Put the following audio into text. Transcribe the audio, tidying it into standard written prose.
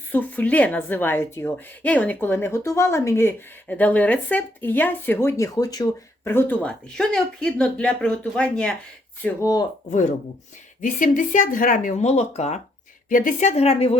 Суфле називають його. Я його ніколи не готувала, мені дали рецепт, і я сьогодні хочу приготувати. Що необхідно для приготування цього виробу? 80 грамів молока, 50 грамів.